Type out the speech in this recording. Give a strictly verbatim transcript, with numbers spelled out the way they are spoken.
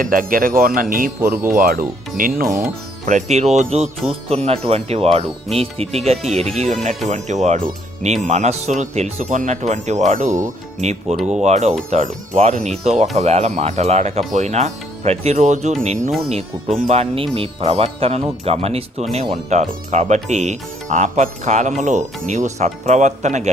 దగ్గరగా ఉన్న నీ పొరుగువాడు, నిన్ను ప్రతిరోజు చూస్తున్నటువంటి వాడు, నీ స్థితిగతి ఎరిగి ఉన్నటువంటి వాడు, నీ మనస్సును తెలుసుకున్నటువంటి వాడు నీ పొరుగువాడు అవుతాడు. వారు నీతో ఒకవేళ మాటలాడకపోయినా ప్రతిరోజు నిన్ను, నీ కుటుంబాన్ని, మీ ప్రవర్తనను గమనిస్తూనే ఉంటారు. కాబట్టి ఆపత్కాలములో నీవు సత్ప్రవర్తన.